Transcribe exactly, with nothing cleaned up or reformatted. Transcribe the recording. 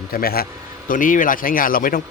ใช่ไหมฮะ ตัวนี้เวลาใช้งานเราไม่ต้อง